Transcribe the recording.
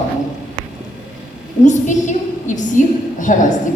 Успіхів і всіх гараздів!